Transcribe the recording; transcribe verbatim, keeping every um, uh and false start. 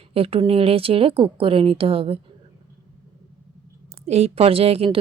একটু নেড়ে চেড়ে কুক করে নিতে হবে। এই পর্যায়ে কিন্তু।